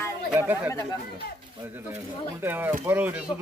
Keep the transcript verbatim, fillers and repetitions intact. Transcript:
উল্টা বড় হইলে।